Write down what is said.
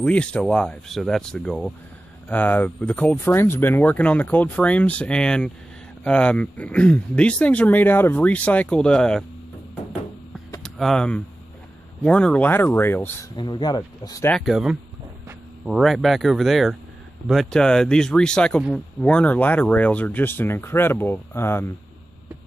Least alive, so that's the goal. The cold frames, been working on the cold frames, and these things are made out of recycled Werner ladder rails, and we got a stack of them right back over there. But these recycled Werner ladder rails are just an incredible